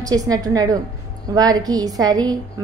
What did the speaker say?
చేసినట్టున్నాడు. వారికి ఈసారి.